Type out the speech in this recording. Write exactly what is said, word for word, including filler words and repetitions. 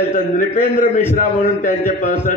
तर नृपेंद्र मिश्रा म्हणून त्यांचे पर्सनल.